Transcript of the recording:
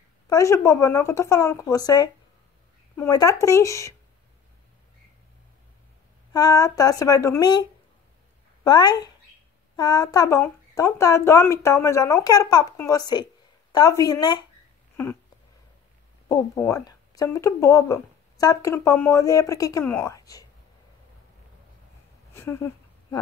Faz de boba não, que eu tô falando com você. Mamãe tá triste. Ah, tá. Você vai dormir? Vai? Ah, tá bom. Então tá, dorme então, mas eu não quero papo com você. Tá ouvindo, né? Bobona. Você é muito boba. Sabe que não pode morder, pra que que morde?